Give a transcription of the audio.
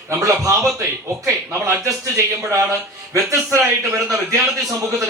നമ്മളുടെ ഭാവത്തെ ഒക്കെ നമ്മൾ അഡ്ജസ്റ്റ് ചെയ്യുമ്പോഴാണ് വ്യത്യസ്തരായിട്ട് വരുന്ന വിദ്യാർത്ഥി സമൂഹത്തിന്.